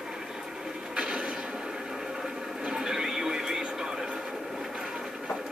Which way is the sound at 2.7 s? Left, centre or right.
Centre.